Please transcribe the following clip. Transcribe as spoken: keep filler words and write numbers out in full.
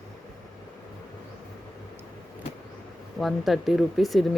One thirty rupees ఇది.